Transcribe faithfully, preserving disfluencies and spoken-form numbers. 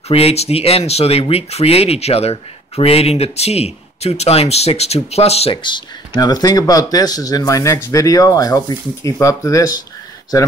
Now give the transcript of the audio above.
creates the N, so they recreate each other, creating the T. two times six, two plus six. Now the thing about this is in my next video, I hope you can keep up to this, is that I'm